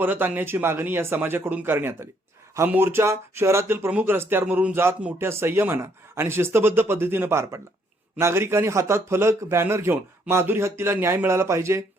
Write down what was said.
परत आणण्याची मागणी या समाजाकडून करण्यात आली. हा मोर्चा शहरातील प्रमुख रस्त्यांवरून जात मोठ्या संयमानं आणि शिस्तबद्ध पद्धतीनं पार पडला. नागरिकांनी हातात फलक, बॅनर घेऊन माधुरी हत्तीला न्याय मिळाला पाहिजे.